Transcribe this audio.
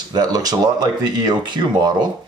That looks a lot like the EOQ model.